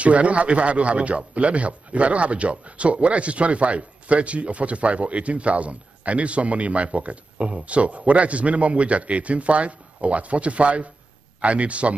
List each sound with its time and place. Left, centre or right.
0.0 s a man's voice: right